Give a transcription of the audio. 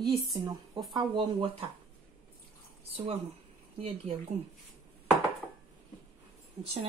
Yeast no, wofa warm water so wahu na yɛde agum. Nkyene.